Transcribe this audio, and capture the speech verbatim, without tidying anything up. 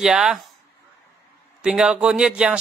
Ya. Tinggal kunyit yang